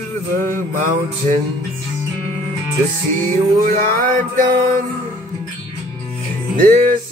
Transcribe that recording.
The mountains to see what I've done. This.